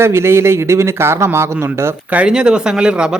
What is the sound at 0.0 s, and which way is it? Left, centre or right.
Speech, right.